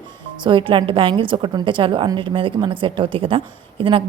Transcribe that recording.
So ఇట్లాంటి bangles ఒకటి ఉంటే చాలు, అన్నిటి మీదకి మనకు సెట్ అవుతాయి కదా. ఇది నాకు.